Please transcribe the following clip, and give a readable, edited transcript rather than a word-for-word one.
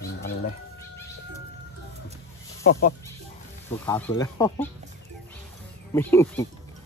อันเลย ลูกขาวขึ้นแล้ว มิ่ง